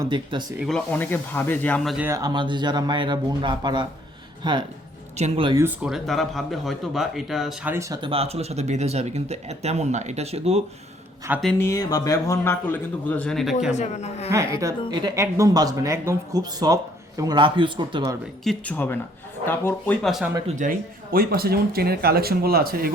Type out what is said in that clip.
দেখতেছি এগুলো অনেকে ভাবে যে আমরা যে আমাদের যারা মায়েরা, বোনরা, আপারা, হ্যাঁ, চেনগুলো ইউজ করে, তারা ভাববে হয়তো বা এটা শাড়ির সাথে বা আঁচলের সাথে বেঁধে যাবে, কিন্তু তেমন না। এটা শুধু হাতে নিয়ে বা ব্যবহার না করলে কিন্তু বোঝা যায় না এটা কেমন। বোঝা যাবে না, হ্যাঁ, হ্যাঁ, এটা একদম বাজবে না, একদম খুব সফট এবং রাফ ইউজ করতে পারবে, কিচ্ছু হবে না। তারপর ওই পাশে আমরা একটু যাই, ওই পাশে যেমন চেনের কালেকশনগুলো আছে।